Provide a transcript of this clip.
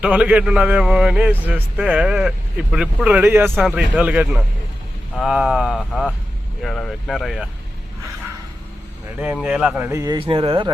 Toll gate ఉన్నదేమో అని చూస్తే ఇప్పుడు రెడీ చేస్తాను ఈ టోల్ గేట్ను. ఆహా, ఇక్కడ పెట్టినారయ్యా. రెడీ ఏం చేయాలి, అక్కడ రెడీ చేసినారు.